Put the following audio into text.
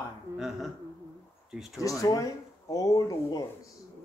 Destroying. Destroying all the walls.